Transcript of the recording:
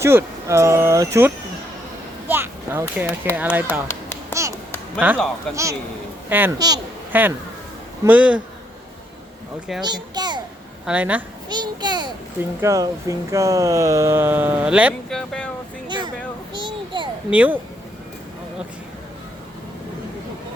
ชุด ชุด Yeah. โอเค โอเค อะไรต่อ Hand. ไม่หลอกกันสิ Hand. Hand. Hand มือ โอเค โอเค Finger. อะไรนะ Finger. Finger finger เล็บ Jingle bell, jingle bell. Finger. นิ้ว โอเค.